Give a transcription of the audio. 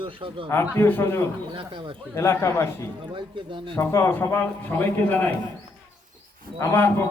আত্মীয় স্বজন, এলাকাবাসী সবাইকে জানাই আমার।